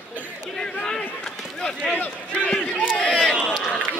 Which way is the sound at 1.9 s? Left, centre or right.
Left.